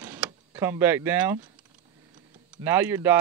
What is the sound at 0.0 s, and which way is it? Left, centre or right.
Power windows, centre.